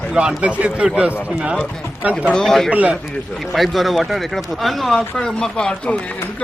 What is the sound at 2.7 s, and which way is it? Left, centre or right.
Speech, centre.